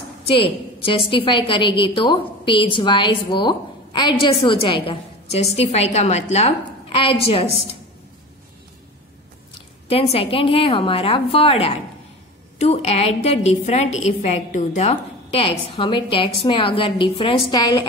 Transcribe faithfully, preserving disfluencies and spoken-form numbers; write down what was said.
J. Justify करेंगे तो page wise वो एडजस्ट हो जाएगा। जस्टिफाई का मतलब adjust. Then second है हमारा word art. To add the different effect to the text. हमें टेक्स्ट में अगर डिफरेंट स्टाइल।